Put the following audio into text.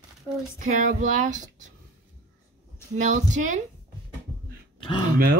Karrablast. Meltan.